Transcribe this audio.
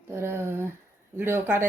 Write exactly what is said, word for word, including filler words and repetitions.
तर व्हिडिओ काढायचा.